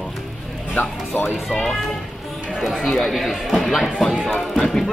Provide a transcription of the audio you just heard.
Dark soy sauce. You can see, right, this is light soy sauce. I prefer.